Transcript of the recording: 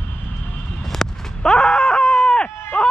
あー！